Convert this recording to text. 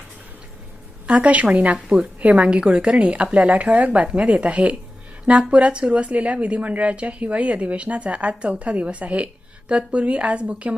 आकाशवाणी नागपूर, हेमांगी कुलकर्णी आपल्याला ठळक बातम्या देत आहे. नागपुरात सुरू असलेल्या विधिमंडळाच्या हिवाळी अधिवेशनाचा आज चौथा दिवस आहे. तत्पूर्वी आज मुख्यमंत्री.